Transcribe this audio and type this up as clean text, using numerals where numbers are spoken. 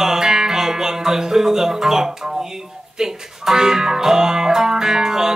I wonder who the fuck you think you are.